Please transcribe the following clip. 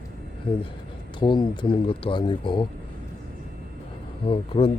돈 드는 것도 아니고 그런.